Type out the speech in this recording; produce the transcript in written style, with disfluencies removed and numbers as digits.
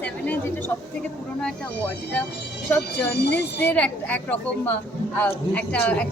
সেভেনে যেটা সব থেকে পুরনো একটা অ্যাওয়ার্ড, যেটা সব জার্নালিস্টদের একরকম একটা।